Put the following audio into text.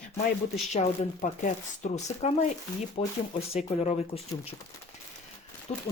Має бути ще один пакет з трусиками і потім ось цей кольоровий костюмчик. Тут у